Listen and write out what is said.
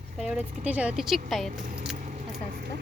पण एवढंच की त्याच्यावरती चिकटा येतो, असं असतं.